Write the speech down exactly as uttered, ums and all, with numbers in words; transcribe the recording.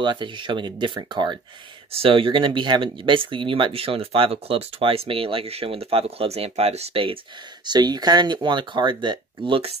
That you're showing a different card. So you're gonna be having, basically you might be showing the five of clubs twice, making it like you're showing the five of clubs and five of spades. So you kinda want a card that looks